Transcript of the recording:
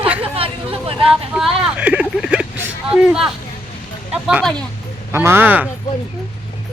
அப்பா அப்பா பாப்பா நீ. ஆமா. போடி.